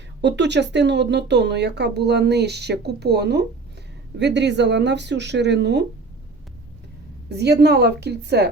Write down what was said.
Оту частину однотону, яка була нижче купону, відрізала на всю ширину, з'єднала в кільце.